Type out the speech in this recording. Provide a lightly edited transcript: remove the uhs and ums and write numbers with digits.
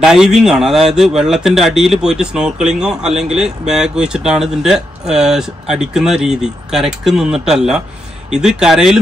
Diving ആണ്. അതായത് വെള്ളത്തിന്റെ അടിയിൽ പോയിട്ട് സ്നോർക്കലിങ്ങോ അല്ലെങ്കിൽ ബാഗ് വെച്ചിട്ടാണ് ഇതിന്റെ അടിക്കുന്ന രീതി. കരക്ക് നിന്നിട്ടല്ല, ഇത് കരയിൽ.